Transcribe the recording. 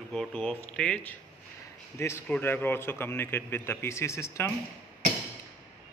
Go to off stage. This screwdriver also communicate with the PC system.